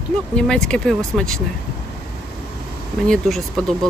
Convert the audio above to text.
Ну, німецьке пиво смачне. Мені дуже сподобалося.